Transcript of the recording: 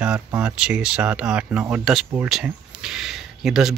4 5 6 7 8 9 और 10 बोल्ट्स हैं। ये 10।